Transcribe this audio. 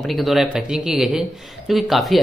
Company के द्वारा packaging की गई है जो कि काफ़ी।